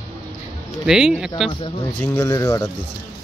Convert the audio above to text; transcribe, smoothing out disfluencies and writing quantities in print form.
দেই একটা। আমি সিঙ্গেলের অর্ডার দিছি।